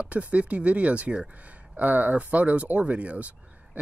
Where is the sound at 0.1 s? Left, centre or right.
Right.